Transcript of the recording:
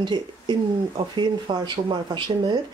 Sind hier innen auf jeden Fall schon mal verschimmelt.